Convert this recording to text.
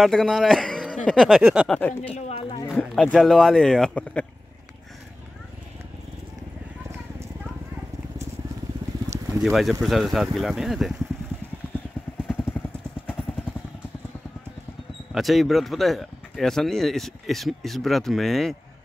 कार्तिक ना रहे। अच्छा लवा ले आप। जी भाई जब प्रसाद साथ खिलाने आए थे। अच्छा ये व्रत पता है ऐसा नहीं है, इस व्रत में।